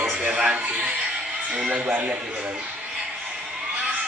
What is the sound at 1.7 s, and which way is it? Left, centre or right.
Speech, right.